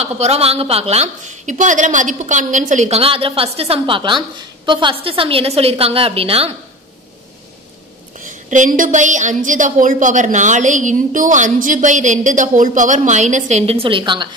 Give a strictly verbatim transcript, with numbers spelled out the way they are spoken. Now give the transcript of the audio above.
பார்க்க போறோம், வாங்க பார்க்கலாம். இப்போ அதுல மதிப்பு காண்கன்னு சொல்லியிருக்காங்க. அதுல ஃபர்ஸ்ட் சம் பார்க்கலாம். இப்போ ஃபர்ஸ்ட் சம் என்ன சொல்லியிருக்காங்க அப்படின்னா ரெண்டு பை அஞ்சு the whole power நாலு இன்டூ அஞ்சு பை ரெண்டு the whole power minus ரெண்டுன்னு சொல்லியிருக்காங்க.